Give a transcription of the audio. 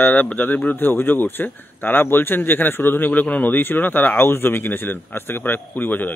যাদের বিরুদ্ধে অভিযোগ উঠছে তারা বলছেন যে এখানে সুরধুনী বলে কোনো নদী ছিল না, তারা আউশ জমি কিনেছিলেন আজ থেকে প্রায় 20 বছর আগে।